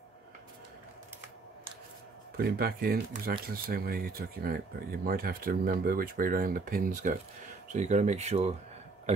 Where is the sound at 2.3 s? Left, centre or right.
Right.